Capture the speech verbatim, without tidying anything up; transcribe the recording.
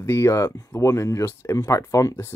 The, uh, the one in just Impact font. This